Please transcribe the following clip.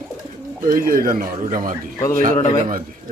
এই যে এটা নর, ওইটা মাদি। কত ভাই জোড়াটা ভাই? এটা মাদি।